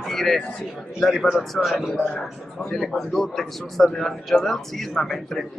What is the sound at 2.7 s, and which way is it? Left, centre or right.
A man's voice, centre.